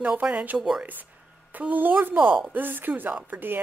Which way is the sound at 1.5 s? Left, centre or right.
Right.